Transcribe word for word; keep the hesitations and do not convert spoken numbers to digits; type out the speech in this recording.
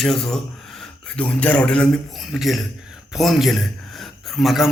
असो, दोन चार हॉटेलान मी फोन केले फोन केले तर म्हाका.